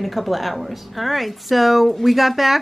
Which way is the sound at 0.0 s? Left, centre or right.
Centre.